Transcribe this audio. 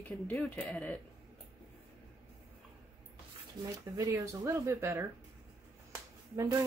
Can do to edit to make the videos a little bit better. I've been doing